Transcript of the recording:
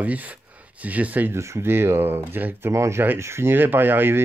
Vif. Si j'essaye de souder directement, je finirai par y arriver.